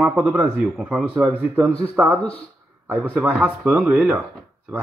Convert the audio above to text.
Mapa do Brasil. Conforme você vai visitando os estados, aí você vai raspando ele, ó. Você vai